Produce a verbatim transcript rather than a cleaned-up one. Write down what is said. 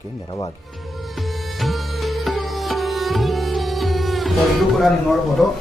ನೆರವಾಗಿ. So ಇದು ಕೂಡ ನೀವು ನೋಡ್ಬೋದು.